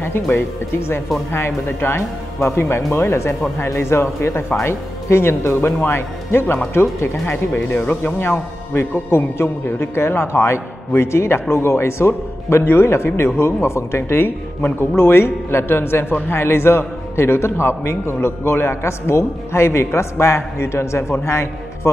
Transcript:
Hai thiết bị là chiếc Zenfone 2 bên tay trái và phiên bản mới là Zenfone 2 Laser phía tay phải. Khi nhìn từ bên ngoài, nhất là mặt trước thì cả hai thiết bị đều rất giống nhau vì có cùng chung hiệu thiết kế loa thoại, vị trí đặt logo Asus, bên dưới là phím điều hướng và phần trang trí. Mình cũng lưu ý là trên Zenfone 2 Laser thì được tích hợp miếng cường lực Gorilla Glass 4 thay vì Glass 3 như trên Zenfone 2.